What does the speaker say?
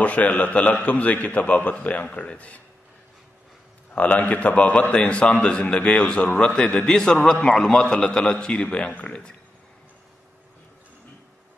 وښیي الله تعالی کوم ځای کې طبابت بیان کړی دی. حالانکه طبابت د انسان د زندګۍ او ضرورت دی، د دې ضرورت معلومات الله تعالی چیرې بیان کړی دی.